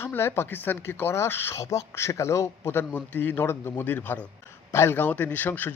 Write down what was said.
হামলায় পাকিস্তানকে করা সবক শেখালো প্রধানমন্ত্রী নরেন্দ্র মোদীর ভারত। পহেলগাঁওতে নৃশংস।